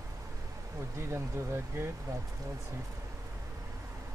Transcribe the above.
We didn't do that good, but we'll see.